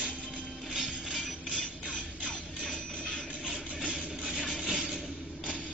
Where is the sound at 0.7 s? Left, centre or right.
Centre.